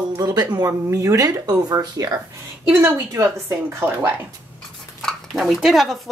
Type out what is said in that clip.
Little bit more muted over here, even though we do have the same colorway. Now we did have a